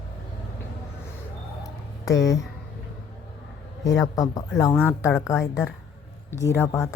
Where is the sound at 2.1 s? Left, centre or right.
Left.